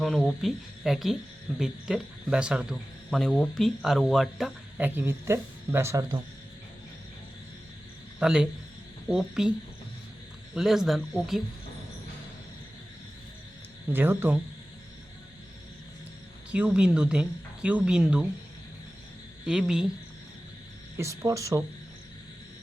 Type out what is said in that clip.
ওপি একই বৃত্তের ব্যাসার্ধ, মানে ওপি আর ওআরটা একই বৃত্তের ব্যাসার্ধ। তাহলে OP less than OQ, যেহেতু কিউ বিন্দুতে, কিউ বিন্দু এবি স্পর্শক।